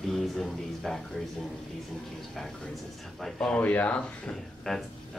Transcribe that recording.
B's and D's backwards and P's and Q's backwards and stuff like that. Oh yeah? Yeah, that's.